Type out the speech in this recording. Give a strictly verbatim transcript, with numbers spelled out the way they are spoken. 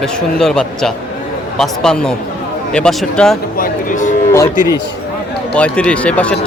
বেশ সুন্দর বাচ্চা, পাঁচপান্ন। এ পাশেরটা পঁয়ত্রিশ, পঁয়ত্রিশ। এ পাশেরটা।